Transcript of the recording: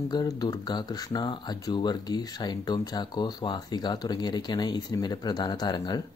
ദുർഗ കൃഷ്ണ, അജു വർഗീസ്, ഷൈൻ ടോം ചാക്കോ, സ്വാസിക തുടങ്ങിയവരൊക്കെയാണ് ഈ സിനിമയിലെ പ്രധാന താരങ്ങൾ.